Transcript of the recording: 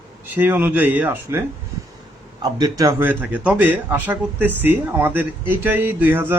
সেই অনুযায়ী আসলে আপডেটটা হয়ে থাকে। তবে আশা করতেছি আমাদের এইটাই 2000।